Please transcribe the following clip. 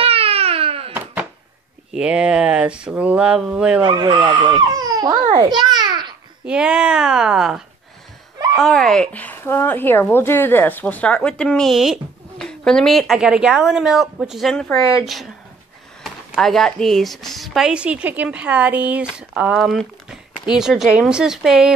Yes, lovely, lovely, lovely. What? Yeah. Yeah. All right. Well, here, we'll do this. We'll start with the meat. For the meat, I got a gallon of milk, which is in the fridge. I got these spicy chicken patties. These are James's favorite.